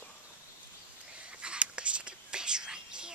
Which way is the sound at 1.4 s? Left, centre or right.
Right.